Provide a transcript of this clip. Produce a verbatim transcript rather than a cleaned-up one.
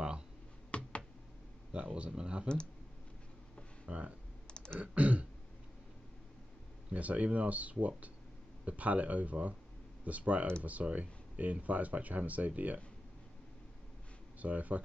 Wow, that wasn't gonna happen. All right. Yeah, so even though I swapped the palette over, the sprite over, sorry, in Fighters Factory, I haven't saved it yet. So if I